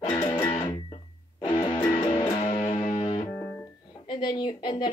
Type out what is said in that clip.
And then